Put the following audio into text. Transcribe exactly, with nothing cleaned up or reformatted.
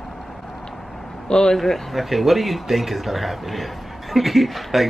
What was it? Okay, what do you think is gonna happen here? Like.